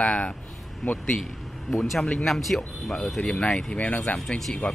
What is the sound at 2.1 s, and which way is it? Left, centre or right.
A man's voice, centre.